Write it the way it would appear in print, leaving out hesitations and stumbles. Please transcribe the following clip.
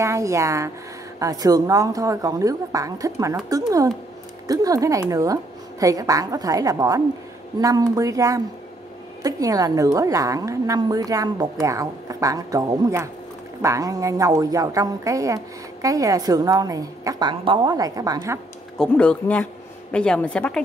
Và sườn non thôi. Còn nếu các bạn thích mà nó cứng hơn cái này nữa thì các bạn có thể là bỏ 50 gram, tất nhiên là nửa lạng 50 gram bột gạo, các bạn trộn vào, các bạn nhồi vào trong cái sườn non này, các bạn bó lại, các bạn hấp cũng được nha. Bây giờ mình sẽ bắt cái.